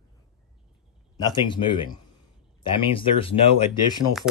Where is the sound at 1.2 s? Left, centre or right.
Centre.